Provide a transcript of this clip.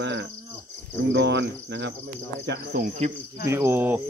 ว่า ลุงดอนนะครับ จะส่งคลิปวิดีโอ